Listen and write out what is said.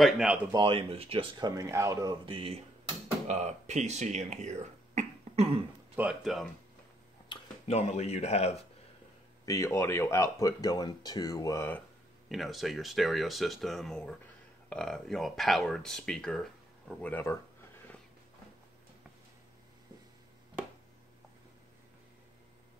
Right now, the volume is just coming out of the PC in here, but normally you'd have the audio output going to, say your stereo system or, a powered speaker or whatever.